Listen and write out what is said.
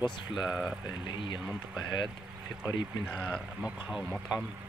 وصف اللي هي المنطقة هاد، في قريب منها مقهى ومطعم.